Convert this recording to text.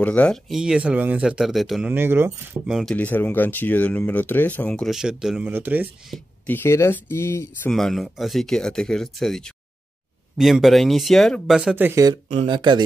Bordar, y esa la van a insertar de tono negro. Van a utilizar un ganchillo del número 3 o un crochet del número 3, tijeras y su mano. Así que a tejer se ha dicho. Bien, para iniciar vas a tejer una cadena.